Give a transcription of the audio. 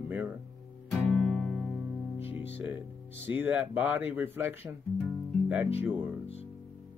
Mirror. She said, "See that body reflection? That's yours."